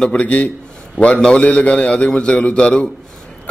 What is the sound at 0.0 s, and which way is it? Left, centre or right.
A man's voice, left.